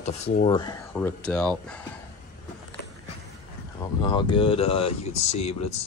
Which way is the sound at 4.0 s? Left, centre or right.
Centre.